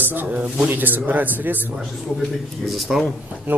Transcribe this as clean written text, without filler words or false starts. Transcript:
Будете собирать средства? Заставу? Ну,